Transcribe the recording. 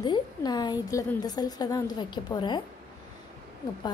நான் இதில் இந்த செல்ஃபில் தான் வந்து வைக்க போகிறேன். இங்கே.